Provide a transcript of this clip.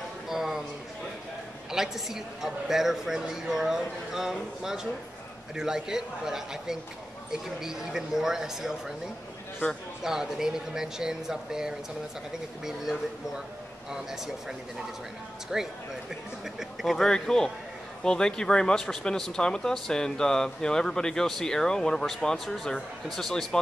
I like to see a better friendly URL module. I do like it, but I think it can be even more SEO friendly. Sure. The naming conventions up there and some of that stuff, I think it could be a little bit more SEO friendly than it is right now. It's great, but... Well, very cool. Well, thank you very much for spending some time with us, and you know, everybody go see Airo, one of our sponsors. They're consistently sponsoring.